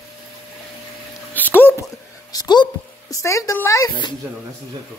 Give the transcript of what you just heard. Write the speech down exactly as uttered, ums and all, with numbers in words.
Scoop! Scoop! Save the life! Nice and gentle, nice and gentle.